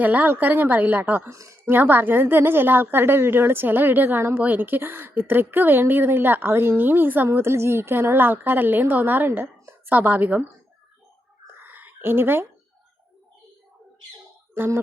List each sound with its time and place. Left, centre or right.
0.0 s a woman's voice: right
1.3 s speech: right
1.7 s a woman's voice: right
11.6 s a sound: right
14.5 s speech: right